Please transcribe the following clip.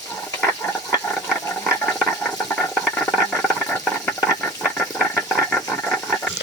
(no speech)